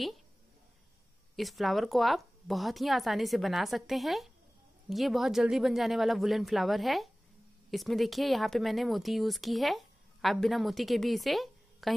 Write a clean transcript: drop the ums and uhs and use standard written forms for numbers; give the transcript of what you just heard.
इस फ्लावर को आप बहुत ही आसानी से बना सकते हैं। ये बहुत जल्दी बन जाने वाला वुलन फ्लावर है। इसमें देखिए यहाँ पे मैंने मोती यूज़ की है। आप बिना मोती के भी इसे कहीं